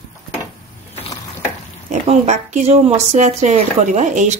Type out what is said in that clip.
ଏବଂ ବାକି ଯେଉଁ ମସଲା ଏଥିରେ ଏଡ଼୍ କରିବା ଏଇ।